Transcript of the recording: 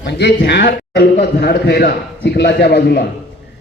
म्हणजे झाड तालुका झाड खैरा चिखलाच्या बाजूला.